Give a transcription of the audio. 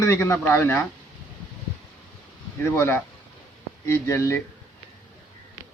നിൽക്കുന്ന പ്രാവിന ഇതുപോലെ ഈ ജെല്ല്.